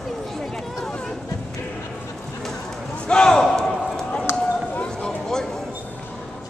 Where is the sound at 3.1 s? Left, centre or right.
Centre.